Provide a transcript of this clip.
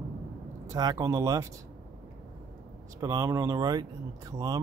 Tach on the left, speedometer on the right, and kilometer.